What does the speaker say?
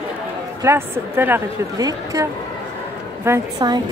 Place de la République, 25.